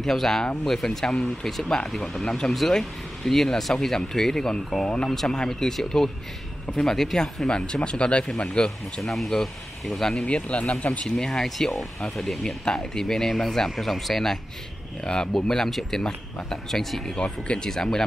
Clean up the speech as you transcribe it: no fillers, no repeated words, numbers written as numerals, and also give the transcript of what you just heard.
Theo giá 10% thuế trước bạ thì khoảng tầm 550. Tuy nhiên là sau khi giảm thuế thì còn có 524 triệu thôi. Còn phiên bản tiếp theo, phiên bản trước mắt chúng ta đây, phiên bản G 1.5G thì có giá niêm yết là 592 triệu. Ở thời điểm hiện tại thì bên em đang giảm cho dòng xe này 45 triệu tiền mặt và tặng cho anh chị cái gói phụ kiện trị giá 15.